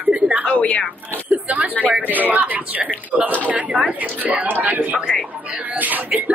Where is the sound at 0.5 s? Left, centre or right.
Left.